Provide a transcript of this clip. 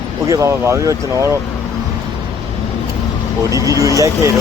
Okay ပါပါပါပြီးတော့ကျွန်တော်ကတော့ဟိုဒီဗီဒီယိုရိုက်ခဲ့။